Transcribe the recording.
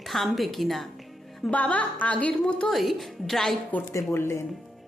থামবে কিনা। বাবা আগের মতোই ড্রাইভ করতে বললেন।